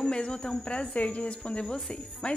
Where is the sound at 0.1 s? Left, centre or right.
Left.